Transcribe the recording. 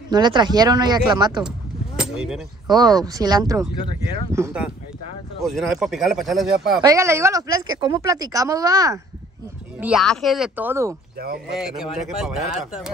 No le trajeron, oiga, clamato. Ahí viene. Oh, cilantro. ¿Sí lo trajeron? ¿Dónde está? Ahí está, está. Pues de una vez para picarle, para echarle ya para... Oiga, le digo a los plebes que cómo platicamos, va. Sí. Viajes, de todo. Ya vamos a tener un viaje para Vallarta.